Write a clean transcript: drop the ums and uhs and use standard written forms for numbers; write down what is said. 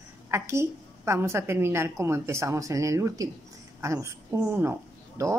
Aquí vamos a terminar como empezamos en el último. Hacemos 1, 2.